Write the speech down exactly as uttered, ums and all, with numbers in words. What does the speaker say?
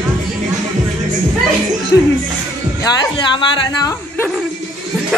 Yes, Amara na oh.